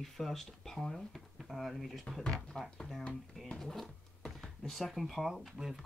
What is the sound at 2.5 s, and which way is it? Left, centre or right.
Speech, centre.